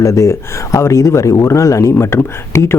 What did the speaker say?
உள்ளது. அவர் இதுவரை ஒருநாள் அணி மற்றும் டி.